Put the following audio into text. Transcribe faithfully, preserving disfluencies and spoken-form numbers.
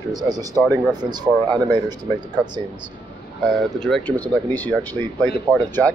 As a starting reference for our animators to make the cutscenes. Uh, the director, Mister Nakanishi, actually played the part of Jack.